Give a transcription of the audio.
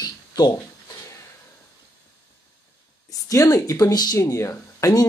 Что стены и помещения, они